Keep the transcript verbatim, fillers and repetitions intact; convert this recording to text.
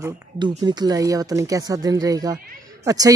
धूप निकल आई है, पता नहीं कैसा दिन रहेगा। अच्छा।